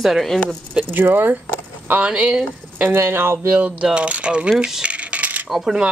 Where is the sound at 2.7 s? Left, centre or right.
Right.